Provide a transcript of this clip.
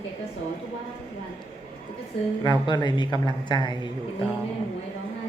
แกก็สอนทุกวันวันก็ซึ้ง เราก็เลยมีกำลังใจอยู่ต่อ ทีนี้แม่หมวยร้องไห้